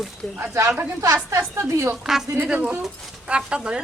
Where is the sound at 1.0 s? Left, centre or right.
Right.